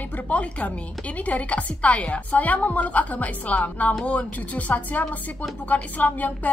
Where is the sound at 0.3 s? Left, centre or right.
Left.